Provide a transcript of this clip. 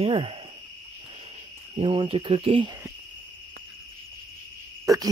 Here. You want the cookie? Cookie.